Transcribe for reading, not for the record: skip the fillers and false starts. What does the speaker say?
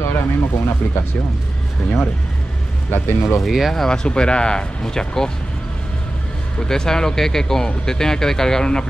Ahora mismo con una aplicación, señores. La tecnología va a superar muchas cosas. Ustedes saben lo que es que usted tenga que descargar una